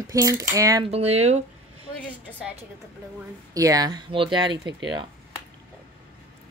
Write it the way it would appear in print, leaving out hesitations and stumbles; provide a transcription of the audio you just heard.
Pink and blue. We just decided to get the blue one. Yeah, well, Daddy picked it up.